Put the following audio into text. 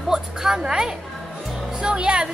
Boat to come, right? So yeah,